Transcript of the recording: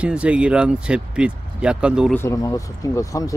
흰색이랑 잿빛 약간 노르스름한 거 섞인 거 삼색.